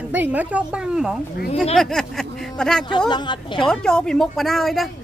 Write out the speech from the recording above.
តិចមើលចូលបាំងហ្មងបើថាចូលពីមុខបណ្ដោយទៅ។